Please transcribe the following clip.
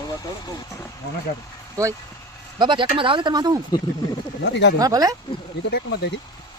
તોય બાબા ટ્રેક્ટરમાં જાવ ને તમે વાંધો હું? નથી જાતું. હા, ભલે. એ તો ટ્રેક્ટરમાં જ જાય.